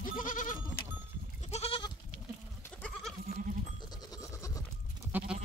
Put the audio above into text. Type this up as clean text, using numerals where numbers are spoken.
(no speech)